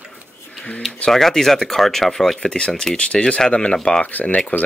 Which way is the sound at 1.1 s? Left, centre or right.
Centre.